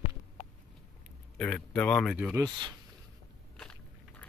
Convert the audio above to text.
Evet, devam ediyoruz.